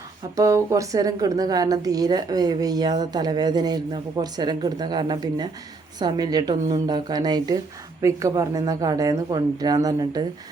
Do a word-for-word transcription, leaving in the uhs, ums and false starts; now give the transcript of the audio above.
അപ്പോൾ കുറച്ച് നേരം കിടന്ന കാരണം തീരെ വയ്യാതെ തലവേദനയായിരുന്നു. അപ്പോൾ കുറച്ച് നേരം കിടന്ന കാരണം പിന്നെ സമയമില്ലിട്ടൊന്നും ഉണ്ടാക്കാനായിട്ട്. അപ്പോൾ ഇക്ക പറഞ്ഞെന്നാൽ കടയിൽ നിന്ന് കൊണ്ടുവരാമെന്ന് പറഞ്ഞിട്ട്.